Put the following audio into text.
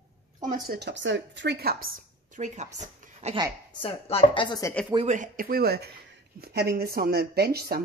Almost to the top. So 3 cups, 3 cups. Okay, so like as I said, if we were having this on the bench somewhere,